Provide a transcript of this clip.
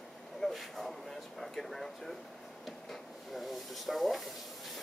I know what the problem is, but I'll get around to it. And then we just start walking.